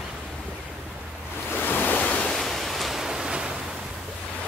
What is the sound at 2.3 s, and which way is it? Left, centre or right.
Pink noise, centre.